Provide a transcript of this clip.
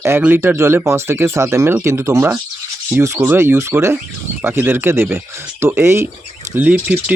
1 litre জলে 5 থেকে 7 ml কিন্তু তোমরা ইউজ করবে, ইউজ করে পাখিদেরকে দেবে। তো এই লিভ 52।